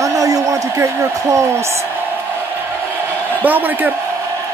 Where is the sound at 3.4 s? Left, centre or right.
Right.